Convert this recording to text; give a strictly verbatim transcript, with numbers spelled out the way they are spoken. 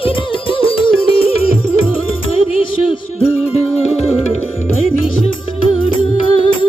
నిరతము నీవు పరిశుద్ధుడు, పరిశుద్ధుడు.